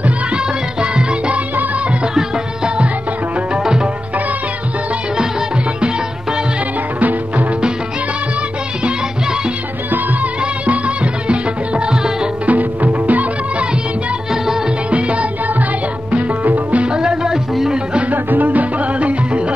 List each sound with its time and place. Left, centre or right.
0.0 s music: right
7.0 s music: right
11.2 s music: right
12.4 s music: right
14.3 s music: centre
14.9 s music: right
16.4 s music: right
16.8 s music: right
18.1 s music: right